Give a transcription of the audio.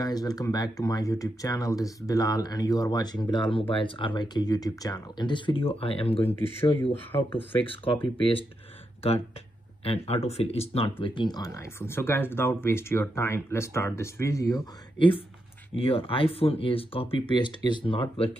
Guys, welcome back to my YouTube channel. This is Bilal and you are watching Bilal Mobiles RYK YouTube channel. In this video, I am going to show you how to fix copy paste, cut and autofill is not working on iPhone. So guys, without waste your time, let's start this video. If your iPhone is copy paste is not working